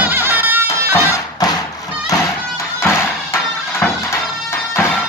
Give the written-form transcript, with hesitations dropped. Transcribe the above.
(no speech)